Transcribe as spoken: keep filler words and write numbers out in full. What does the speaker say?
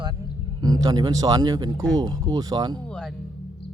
อืมตอนนี้เพิ่นสอนอยู่เป็นครูครูสอน ผู้อัน